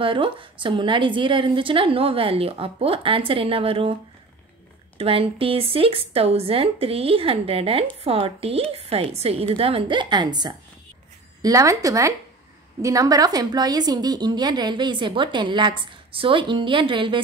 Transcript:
வரும். ஸோ முன்னாடி 0 இருந்துச்சுன்னா நோ வேல்யூ. அப்போது ஆன்சர் என்ன வரும்? 26,345. So இதுதான் வந்து answer. 11th one, the number of employees in the Indian Railway is about 10 lakhs. So Indian Railway.